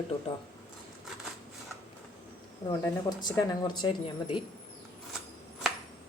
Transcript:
കിട്ടും കേട്ടോ. അതുകൊണ്ട് തന്നെ കുറച്ച് കനം കുറച്ച് അരിഞ്ഞാൽ മതി.